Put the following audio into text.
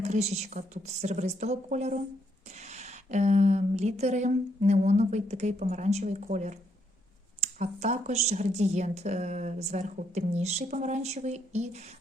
Кришечка тут серебристого кольору, літери неоновий такий помаранчевий колір. А також градієнт зверху темніший помаранчевий і